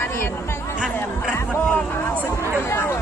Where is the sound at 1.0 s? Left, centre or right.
Left.